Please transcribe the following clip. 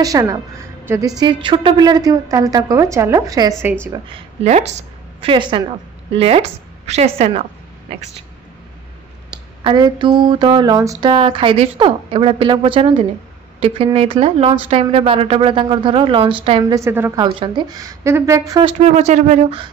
Freshen up. ଯଦି ସିଏ ଛୋଟ ପିଲାଟେ ଥିବ, ତାହେଲେ ତାକୁ କହିବ ଚାଲ ଫ୍ରେଶ୍ ହେଇଯିବା। Let's freshen up, let's freshen up. Next, ଆରେ ତୁ ତ ଲଞ୍ଚଟା ଖାଇଦେଇଛୁ ତ? ଏଭଳିଆ ପିଲାକୁ ପଚାରନ୍ତିନି। ଟିଫିନ୍ ନେଇଥିଲା ଲଞ୍ଚ ଟାଇମ୍ରେ 12ଟା ବେଳେ ତାଙ୍କର ଧର ଲଞ୍ଚ ଟାଇମ୍ରେ ସେ ଧର ଖାଉଛନ୍ତି, ଯଦି ବ୍ରେକଫାଷ୍ଟ ବି ପଚାରି ପାରିବ।